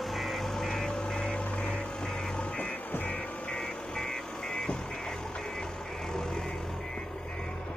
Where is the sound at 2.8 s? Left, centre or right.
Left.